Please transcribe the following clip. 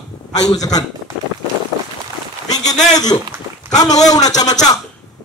Haiwezekani. Vinginevyo, kama wewe una chama chako.